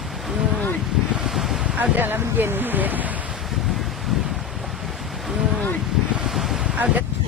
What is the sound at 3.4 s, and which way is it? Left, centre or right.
Wind noise, centre.